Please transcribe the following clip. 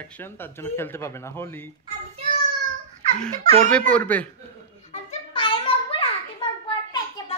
তার জন্য খেলতে পারবে না হোলি। পড়বে পড়বে। আমি তো পায়ে মাখবো না, হাতে মাখবো আর পেটে।